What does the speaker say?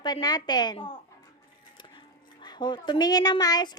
Natin. Tumingin ng maayos.